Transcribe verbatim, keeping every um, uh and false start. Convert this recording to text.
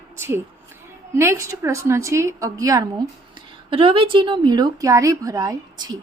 છે. નેક્સ્ટ પ્રશ્ન છે અગિયારમો, રવેચીનો મેળો ક્યારે ભરાય છે?